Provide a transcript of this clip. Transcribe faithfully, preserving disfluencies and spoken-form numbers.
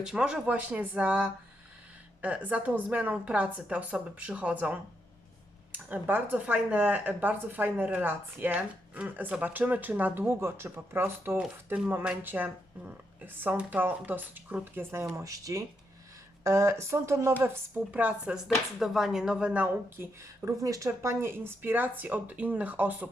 Być może właśnie za, e, za tą zmianą pracy te osoby przychodzą. Bardzo fajne, bardzo fajne relacje. Mm, Zobaczymy, czy na długo, czy po prostu w tym momencie mm, są to dosyć krótkie znajomości. E, Są to nowe współprace, zdecydowanie nowe nauki, również czerpanie inspiracji od innych osób.